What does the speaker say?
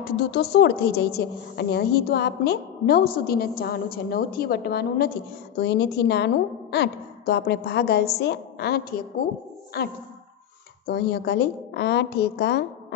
દુ તો 16 થઈ જાય છે અને અહીં તો આપને 9 સુધી જ જવાનું છે, 9થી વટવાનું નથી, તો એનેથી નાનું 8, તો આપણે ભાગ હાલશે 8 એકુ 8. તો અહીંયા ખાલી 8 એકા.